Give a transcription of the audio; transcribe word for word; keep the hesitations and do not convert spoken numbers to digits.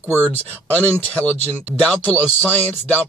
Words, unintelligent, doubtful of science, doubtful